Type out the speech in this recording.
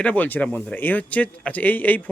এটা বলছিলাম বন্ধুরা, এই হচ্ছে, আচ্ছা এই।